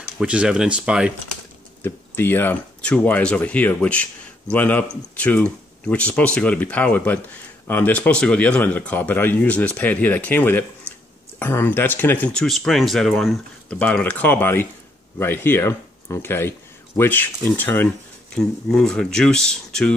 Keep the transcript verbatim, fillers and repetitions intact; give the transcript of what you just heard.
which is evidenced by the, the uh, two wires over here, which run up to, which is supposed to go to be powered, but um, they're supposed to go to the other end of the car, but I'm using this pad here that came with it. Um, that's connecting two springs that are on the bottom of the car body right here, okay, which in turn can move her juice to